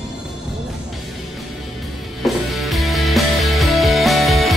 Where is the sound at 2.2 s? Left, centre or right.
Centre.